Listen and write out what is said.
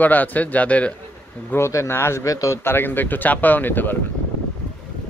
করা আছে, যাদের গ্রোথে না আসবে তো তারা কিন্তু একটু চাপাও নিতে পারবেন।